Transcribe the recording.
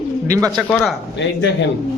ডিম বাচ্চা করা? এই দেখেন।